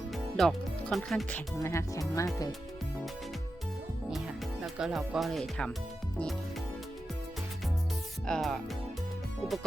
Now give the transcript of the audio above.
ดอกค่อนข้างแข็งนะคะ แข็งมากเลย นี่ค่ะ แล้วก็เราก็เลยทำนี่ อุปก